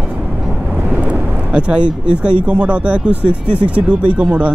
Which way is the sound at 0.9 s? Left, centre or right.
Right.